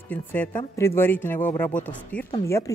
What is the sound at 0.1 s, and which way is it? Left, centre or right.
Speech, centre.